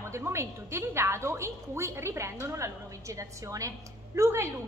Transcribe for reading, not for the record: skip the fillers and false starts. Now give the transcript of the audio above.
Del momento delicato in cui riprendono la loro vegetazione. Luca e Luna.